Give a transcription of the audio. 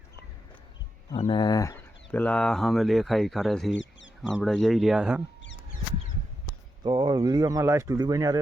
અને પેલા સામે દેખાય ઘરેથી આપણે જઈ રહ્યા છે. તો વિડીયોમાં લાસ્ટ સુધી બન્યા.